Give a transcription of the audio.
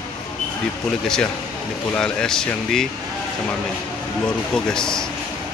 Di pool guys ya. Ini pool ALS yang di Samamin. Dua ruko guys.